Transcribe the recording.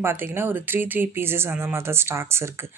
பார்த்தீங்கன்னா ஒரு 3 பீசஸ் அந்த மாதிரி தான் ஸ்டாக்ஸ் இருக்குது.